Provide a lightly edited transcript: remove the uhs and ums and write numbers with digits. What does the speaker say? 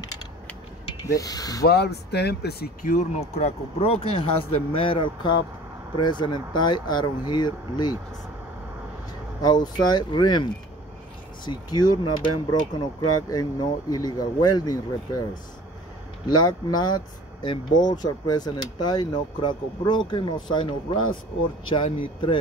The valve stem is secure, no crack or broken, has the metal cap present and tight. I don't hear leaks. Outside rim secure, not been broken or cracked, and no illegal welding repairs. Lock nuts and bolts are present and tight, no crack or broken, no sign of rust or shiny thread.